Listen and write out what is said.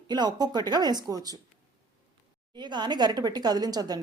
ఇలా ఒక్కొక్కటిగా వేసుకోవచ్చు. వేయగానే గరిటె పెట్టి కదిలించొద్దండి.